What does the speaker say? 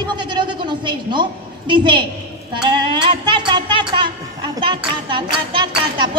Que creo que conocéis, ¿no? Dice: ta ta ta ta ta ta ta ta ta ta ta ta.